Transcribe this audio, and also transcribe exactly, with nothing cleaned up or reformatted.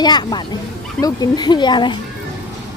ยะบัดนี้ลูกกินยาอะไร